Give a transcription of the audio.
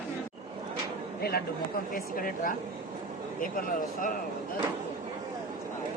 ఏ లడ్డు, ముఖం ఫేస్ ఇక్కడ రా. పేపర్లో వస్తా వద్దా?